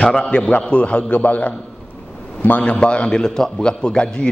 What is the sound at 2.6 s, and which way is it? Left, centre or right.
A man's voice, left.